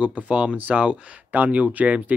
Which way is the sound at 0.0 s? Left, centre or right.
Right.